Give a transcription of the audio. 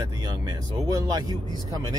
At the young man. So it wasn't like he's coming